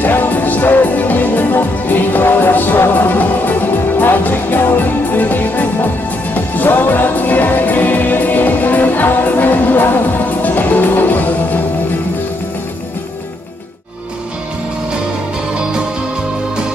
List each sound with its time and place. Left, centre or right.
0.0 s music: left